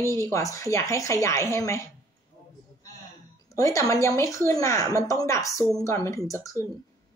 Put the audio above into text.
นี่ดีกว่า อยากให้ขยายให้ไหม เอ้ยแต่มันยังไม่ขึ้นอ่ะ มันต้องดับซูมก่อนมันถึงจะขึ้น